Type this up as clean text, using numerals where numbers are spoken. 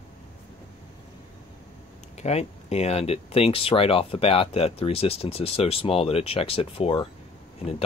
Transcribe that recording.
Okay, and it thinks right off the bat that the resistance is so small that it checks it for an